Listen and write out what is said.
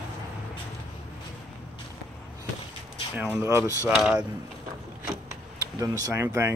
And on the other side, done the same thing.